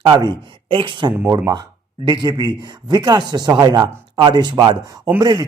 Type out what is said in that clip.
આવી એક્શન મોડમાં. ડીજીપી વિકાસ સહાયના આદેશ બાદ અમરેલી.